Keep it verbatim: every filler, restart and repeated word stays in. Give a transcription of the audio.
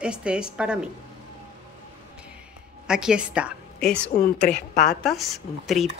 Este es para mí. Aquí está. Es un tres patas, un trípode.